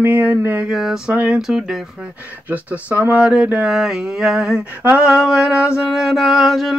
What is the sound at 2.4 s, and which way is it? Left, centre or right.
Speech, right.